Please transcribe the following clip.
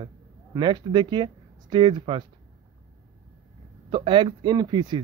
Next देखिए stage first, तो eggs in faeces.